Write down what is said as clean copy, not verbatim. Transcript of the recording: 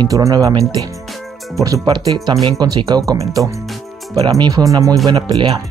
Cinturón nuevamente. Por su parte, también Conceicao comentó: "Para mí fue una muy buena pelea.